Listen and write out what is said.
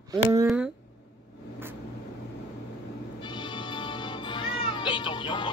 呢度有個。